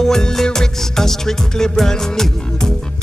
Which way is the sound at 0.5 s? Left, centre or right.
Centre.